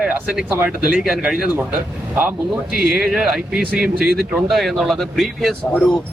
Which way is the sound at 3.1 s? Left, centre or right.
Centre.